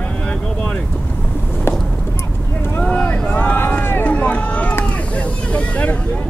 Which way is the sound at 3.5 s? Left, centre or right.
Left.